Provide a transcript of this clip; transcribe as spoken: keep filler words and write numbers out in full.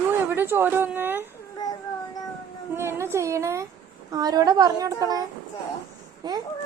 എവിടെ ചോര വന്നേ? ഇനി എന്നാ ചെയ്യണേ? ആരോടാ പറഞ്ഞു കൊടുക്കണേ? ഏ?